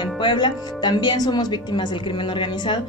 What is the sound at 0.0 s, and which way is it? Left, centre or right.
A woman's voice, centre.